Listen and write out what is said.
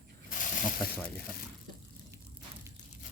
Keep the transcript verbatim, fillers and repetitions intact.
นกกระสวยครับ